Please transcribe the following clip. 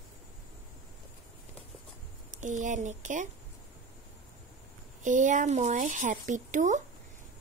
এয়া এনেকে। এয়া মই হেপিটো।